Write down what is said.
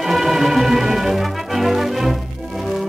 (no speech)